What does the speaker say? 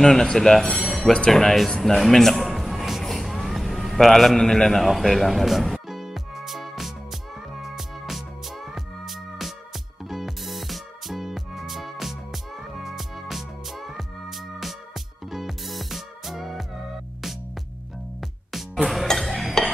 Ano na sila, westernized na, I mean, para alam na nila na okay lang. Ano.